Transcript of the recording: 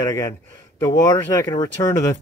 Again. The water's not going to return to the